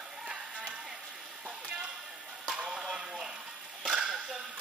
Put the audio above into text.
9-10. 12-1. 7.